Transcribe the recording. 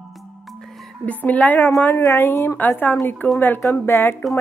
बिस्मिल्लाहिर्रहमानिर्रहीम, अस्सलाम वालेकुम, welcome back to.